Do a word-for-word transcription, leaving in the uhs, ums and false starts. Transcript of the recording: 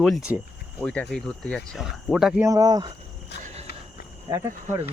চলছে। ওইটাকেই ধরতে যাচ্ছি আমরা। ওটা কি আমরা অ্যাটাক করে।